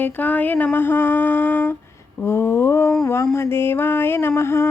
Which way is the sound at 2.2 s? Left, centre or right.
Left.